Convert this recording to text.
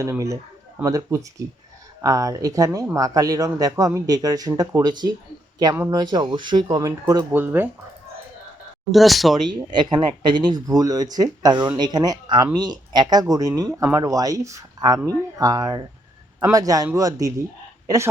মিলে, আমাদের পুচকি। আর এখানে মা কালী রং দেখো, আমি ডেকোরেশনটা করেছি, কেমন হয়েছে অবশ্যই কমেন্ট করে বলবে। বন্ধুরা সরি, এখানে একটা জিনিস ভুল হয়েছে, কারণ এখানে আমি একা করিনি, আমার ওয়াইফ, আমি আর আমার জামাইবাবু আর দিদি, এরা।